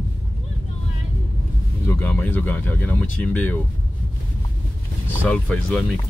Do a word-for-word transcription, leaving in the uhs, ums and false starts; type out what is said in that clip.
Yinza ogamba yinza ogamba nti agenda mu kimbeewo Salfa Islamic.